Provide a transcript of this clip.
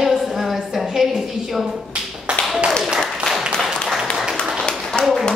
还有沈黑里弟兄，还有我们。